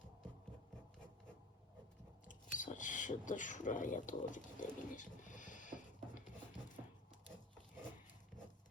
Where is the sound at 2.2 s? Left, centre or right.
Left.